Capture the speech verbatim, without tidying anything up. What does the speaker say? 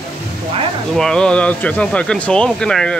Rồi, rồi, chuyển sang thời cân số một cái này.